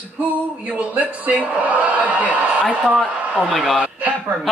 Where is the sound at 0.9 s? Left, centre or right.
Right.